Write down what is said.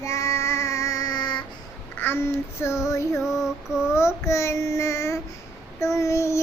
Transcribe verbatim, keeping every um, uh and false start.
आमचो ह्यो कोकण तुम्ही.